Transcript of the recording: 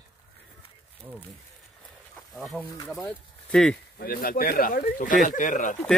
Agafa un grapat. Sí. I des del terra, tocant el terra.